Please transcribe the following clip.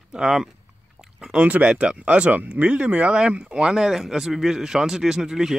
Und so weiter. Also, wilde Möhre, eine, also wir schauen sich das natürlich.